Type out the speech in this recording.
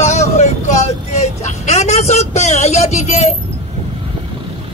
A na sɔ́ gbɛn ayɔɖiɖe.